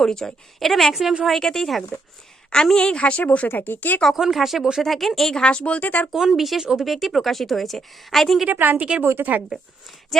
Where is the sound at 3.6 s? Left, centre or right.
Left.